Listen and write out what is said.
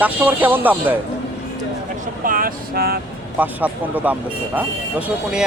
Customer কেমন দাম দেয়? 105, 7। 5-7 পর্যন্ত দাম দিচ্ছে না দর্শক। উনি।